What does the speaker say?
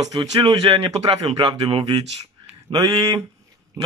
Ci ludzie nie potrafią prawdy mówić. No i.